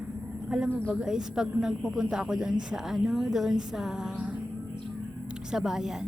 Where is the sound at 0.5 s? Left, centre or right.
Centre.